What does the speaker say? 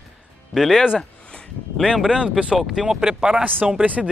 Beleza? Lembrando, pessoal, que tem uma preparação para esse